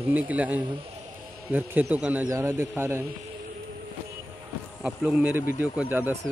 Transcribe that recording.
घूमने के लिए आए हैं। इधर खेतों का नज़ारा दिखा रहे हैं। आप लोग मेरे वीडियो को ज़्यादा से।